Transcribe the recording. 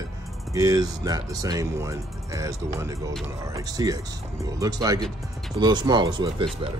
Is not the same one as the one that goes on the RXTX. It looks like it, it's a little smaller, so it fits better.